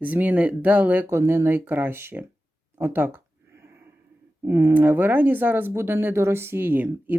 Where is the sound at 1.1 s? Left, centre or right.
Right.